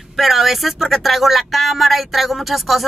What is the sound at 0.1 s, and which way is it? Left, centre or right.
Speech, centre.